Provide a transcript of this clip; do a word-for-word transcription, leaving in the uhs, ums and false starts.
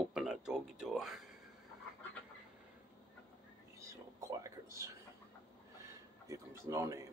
Open that doggy door. These little quackers. Here comes No Name.